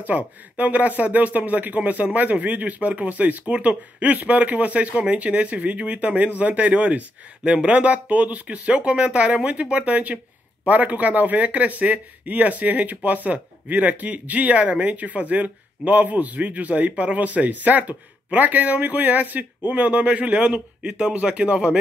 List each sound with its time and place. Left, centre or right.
0.6 s speech: right